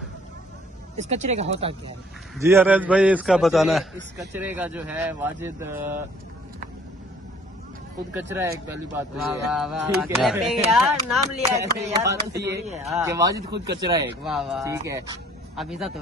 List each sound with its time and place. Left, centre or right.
0.9 s speech: centre
2.4 s speech: centre
8.1 s speech: centre
14.2 s speech: centre